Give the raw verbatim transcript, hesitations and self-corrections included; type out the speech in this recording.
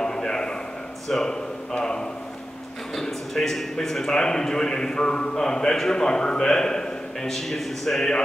And Dad about that. So um, it's a taste, place and a time. We do it in her um, bedroom on her bed, and she gets to say, I